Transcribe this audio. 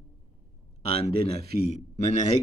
عندنا في مناهج.